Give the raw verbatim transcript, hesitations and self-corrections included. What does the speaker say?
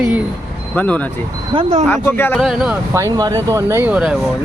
बंद होना चाहिए। बंद होना। आपको क्या लग रहा है ना, फाइन मार रहे तो अन्याय हो रहा है वो।